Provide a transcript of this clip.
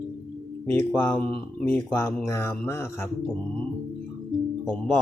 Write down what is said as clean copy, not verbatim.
มีความงามมากครับ ผมบอก